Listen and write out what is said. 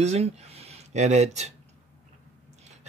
Using, and it.